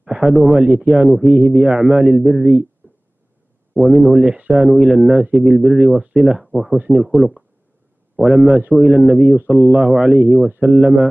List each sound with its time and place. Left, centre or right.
0.2 s speech: centre
1.2 s a man's voice: centre
2.8 s a sound: right
3.7 s a man's voice: centre
5.0 s a man's voice: centre